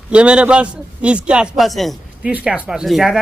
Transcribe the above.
ये मेरे पास 30 के आसपास है। 30 के आसपास है, ज्यादा।